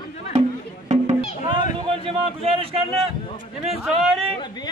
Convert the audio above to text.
تمام لوٗکن چھِ یِوان گُزٲرِش کرنہٕ، یِم یِن سٲری۔